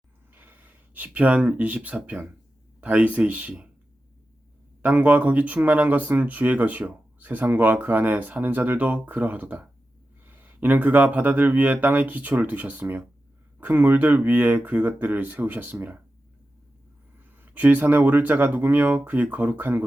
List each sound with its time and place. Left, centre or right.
0.3 s speech: right
4.8 s speech: centre
17.3 s speech: right